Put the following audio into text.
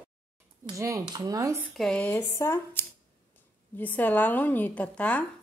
Gente, não esqueça de selar a lunita, tá?